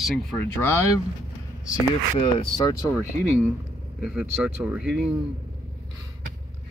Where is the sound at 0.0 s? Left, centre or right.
Centre.